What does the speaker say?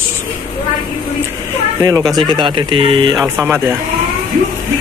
Ini lokasi kita ada di Alfamart ya.